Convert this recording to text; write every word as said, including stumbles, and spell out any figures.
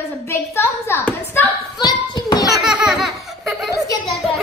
A big thumbs up and stop fudging me. Let's get that back.